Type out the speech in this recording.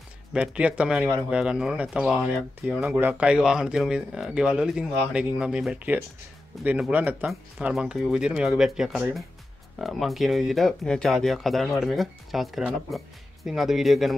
බැටරියක් තමයි අනිවාර්යෙන් හොයාගන්න ඕන. නැත්නම් වාහනයක් තියෙනවා නම් ගොඩක් අයගේ වාහන තියෙනවා මේ ගෙවල් වල. ඉතින් වාහනයකින් වුණත් මේ බැටරිය දෙන්න පුළුවන්. නැත්නම් අර මං කිව්ව විදිහට මේ වගේ බැටරියක් අරගෙන මං කියන විදිහට චාර්ජ් එකක් හදාගන්න ඔයාලට මේක චාර්ජ් කරගන්න පුළුවන්. ඉතින් අද වීඩියෝ එක ගැන.